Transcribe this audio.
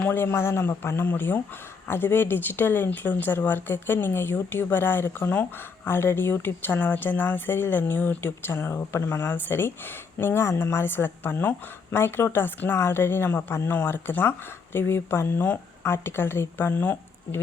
மூலியமாக தான் நம்ம பண்ண முடியும். அதுவே டிஜிட்டல் இன்ஃப்ளூயன்சர் ஒர்க்குக்கு நீங்கள் யூடியூபராக இருக்கணும். Already YouTube channel வச்சிருந்தாலும் சரி, இல்லை new YouTube channel open பண்ணாலும் சரி, நீங்கள் அந்த மாதிரி செலக்ட் பண்ணணும். மைக்ரோ டாஸ்க்னால் ஆல்ரெடி நம்ம பண்ண ஒர்க்கு தான். ரிவ்யூ பண்ணணும், ஆர்டிக்கல் ரீட் பண்ணணும்.